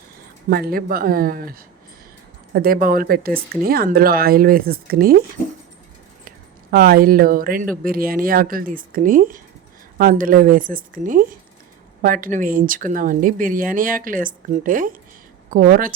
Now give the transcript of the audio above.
మళ్ళీ అదే బౌల్ పెట్టేసుకుని అందులో ఆయిల్ వేసేసుకుని ఆయిల్లో 2 బిర్యానీ ఆకులు తీసుకుని అందులో వేసేసుకుని వాటిని వేయించుకుందామండి. బిర్యానీ ఆకులు వేసుకుంటే కూర.